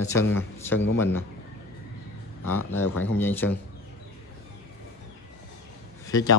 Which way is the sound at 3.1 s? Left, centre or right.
Centre.